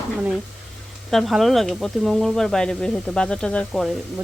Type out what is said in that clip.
মানে তার ভালো লাগে প্রতি মঙ্গলবার বাইরে বের হইতে, বাজার টাজার করে।